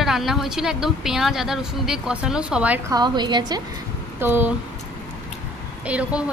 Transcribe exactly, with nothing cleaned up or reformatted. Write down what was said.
রান্না হয়েছিল একদম পেঁয়াজ আদা রসুন দিয়ে কষানো, সবার খাওয়া হয়ে গেছে। তো এইরকম।